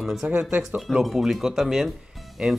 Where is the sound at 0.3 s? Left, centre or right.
Right.